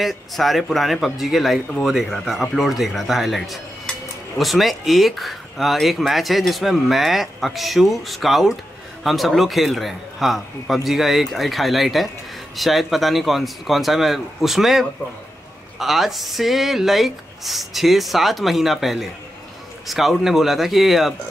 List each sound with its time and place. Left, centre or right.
0.0 s speech: centre